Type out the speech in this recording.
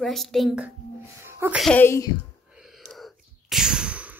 Interesting. Okay.